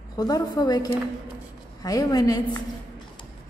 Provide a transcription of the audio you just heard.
خضار وفواكه، حيوانات.